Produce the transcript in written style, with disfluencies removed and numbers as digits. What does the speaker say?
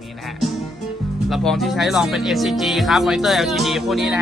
นี่นะฮะ ลำโพงที่ใช้ลองเป็น NCG ครับมอนิเตอร์ LCD คู่นี้นะ